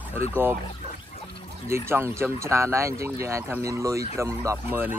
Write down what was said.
ឬក៏យើងចង់ចិញ្ចឹមច្រើនដែរអញ្ចឹងយើងអាចថាមានលុយត្រឹម100000។